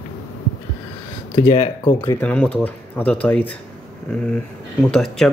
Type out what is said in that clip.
Ugye konkrétan a motor adatait mutatja.